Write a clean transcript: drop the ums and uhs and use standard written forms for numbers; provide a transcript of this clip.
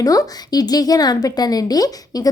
నేను ఇడ్లీకే నానబెట్టానండి. ఇంకా.